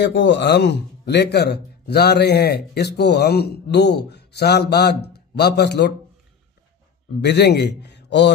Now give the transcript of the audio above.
को हम लेकर जा रहे हैं, इसको हम 2 साल बाद वापस लौट भेजेंगे। और।